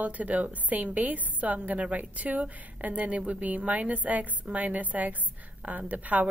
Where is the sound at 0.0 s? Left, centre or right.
Right.